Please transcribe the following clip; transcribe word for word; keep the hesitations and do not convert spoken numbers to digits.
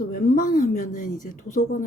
웬만하면은 이제 도서관을